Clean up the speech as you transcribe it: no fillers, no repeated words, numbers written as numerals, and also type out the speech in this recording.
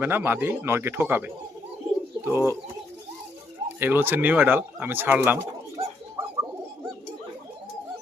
না, মাদি নরকে ঠোকাবে। তো এগুলো হচ্ছে নিউ অ্যাডাল, আমি ছাড়লাম।